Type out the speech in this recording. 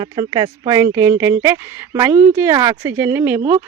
మాత్రం plus point ఏంటంటే మంచి ఆక్సిజన్ని మేము.